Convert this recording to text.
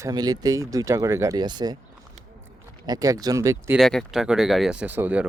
ফ্যামিলিতেই দুইটা করে গাড়ি আছে, এক একজন ব্যক্তির এক একটা করে গাড়ি আছে সৌদি আরব।